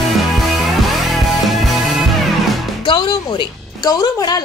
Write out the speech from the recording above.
गौरव मोरे. गौरव म्हणाला.